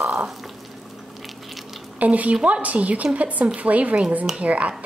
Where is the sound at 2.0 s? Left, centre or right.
Right.